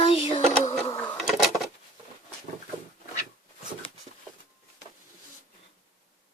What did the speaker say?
아휴.